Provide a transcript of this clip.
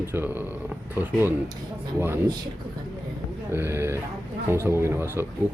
저 더수원 완 공사공에 와서.